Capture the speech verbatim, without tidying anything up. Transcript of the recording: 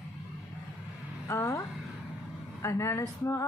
અ અનાનસનો.